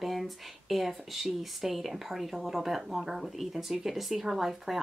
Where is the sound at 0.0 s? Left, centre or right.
Centre.